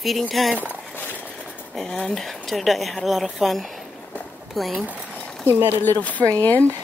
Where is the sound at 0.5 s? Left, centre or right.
Left.